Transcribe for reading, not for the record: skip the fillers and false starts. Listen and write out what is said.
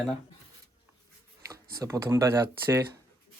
না। সো প্রথমটা যাচ্ছে।